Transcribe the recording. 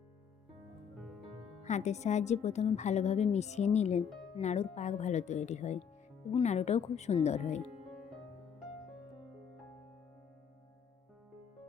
হাতের সাহায্যে প্রথমে ভালোভাবে মিশিয়ে নিলে নাড়ুর পাক ভালো তৈরি হয় এবং নাড়ুটাও খুব সুন্দর হয়।